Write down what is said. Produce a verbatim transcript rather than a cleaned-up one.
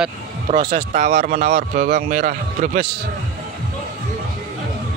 Proses tawar menawar bawang merah Brebes.